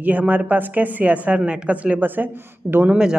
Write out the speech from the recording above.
ये हमारे पास क्या है, CSIR net का सिलेबस है, दोनों में।